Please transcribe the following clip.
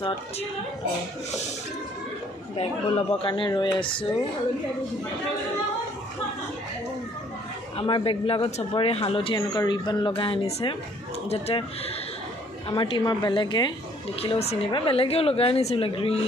বেগবোৰ ল'বৰ কাৰণে ৰৈ আছোঁ। আমাৰ বেগবিলাকত চবৰে হালধীয়া এনেকুৱা ৰিবন লগাই আনিছে, যাতে আমাৰ টীমৰ বেলেগে দেখিলেও চিনি পায়। বেলেগেও লগাই আনিছে এইবিলাক গ্ৰীণ।